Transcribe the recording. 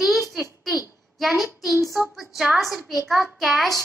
350 यानी 350 रुपये का कैश।